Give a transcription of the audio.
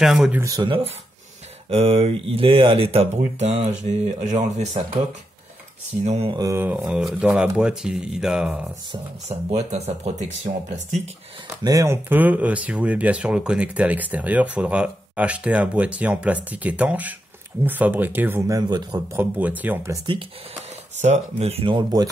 J'ai un module Sonoff. Il est à l'état brut, hein, j'ai enlevé sa coque. Sinon, dans la boîte, il a sa boîte, hein, sa protection en plastique. Mais on peut, si vous voulez bien sûr le connecter à l'extérieur, il faudra acheter un boîtier en plastique étanche ou fabriquer vous-même votre propre boîtier en plastique. Ça, mais sinon, le boîtier